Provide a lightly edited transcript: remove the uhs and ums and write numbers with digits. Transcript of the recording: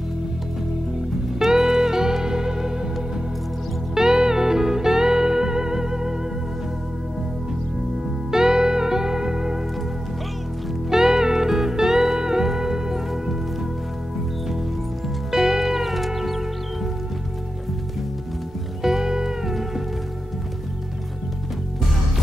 (no speech)